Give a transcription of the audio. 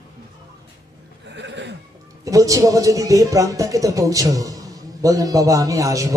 বলছি বাবা যদি দেহে প্রাণ থাকে তো পৌঁছাবো। বললেন বাবা আমি আসবো।